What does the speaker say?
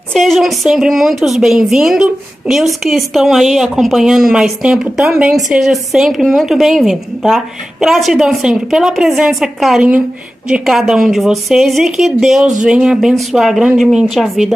Sejam sempre muito bem-vindos e os que estão aí acompanhando mais tempo também sejam sempre muito bem-vindos, tá? Gratidão sempre pela presença, carinho de cada um de vocês e que Deus venha abençoar grandemente a vida.